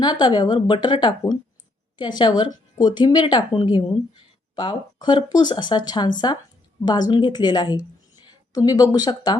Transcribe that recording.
पुन्हा तव्यावर बटर टाकून त्याच्यावर कोथिंबीर टाकून घेऊन पाव खरपूस असा छानसा भाजून घेतलेला आहे. तुम्ही बघू शकता.